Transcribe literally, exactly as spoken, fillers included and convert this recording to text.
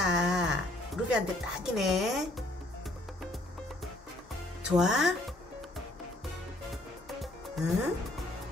루비한테 딱이네. 좋아? 응?